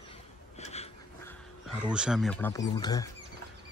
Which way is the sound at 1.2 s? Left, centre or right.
Centre.